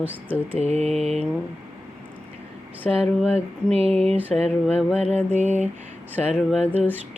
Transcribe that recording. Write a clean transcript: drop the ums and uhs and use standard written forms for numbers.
నమోస్తుతే. సర్వజ్ఞే సర్వవరదే సర్వదుష్ట.